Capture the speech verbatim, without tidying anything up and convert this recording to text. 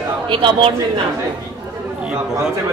एक अवार्ड मिलना। ये बहुत।